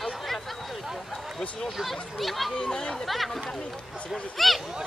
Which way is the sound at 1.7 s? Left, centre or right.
Centre.